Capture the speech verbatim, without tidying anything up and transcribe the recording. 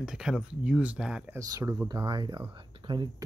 And to kind of use that as sort of a guide, of to kind of